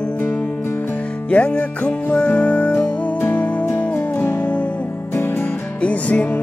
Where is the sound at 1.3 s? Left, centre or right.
Left.